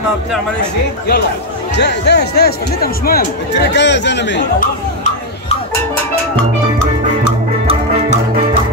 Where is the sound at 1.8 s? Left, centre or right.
Left.